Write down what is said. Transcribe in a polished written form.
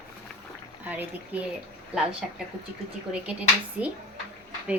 আর এদিকে লাল শাকটা কুচি কুচি করে কেটে নিচ্ছি।